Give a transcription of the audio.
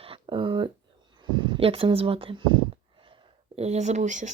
Як це назвати? Я забувся.